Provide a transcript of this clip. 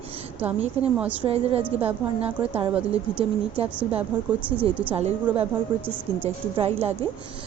তো আমি এখানে ময়শ্চারাইজার আজকে ব্যবহার না করে তার বদলে vitamin E capsule ব্যবহার করছি, যেহেতু চালের গুঁড়ো ব্যবহার করছি স্কিনটা একটু ড্রাই লাগে।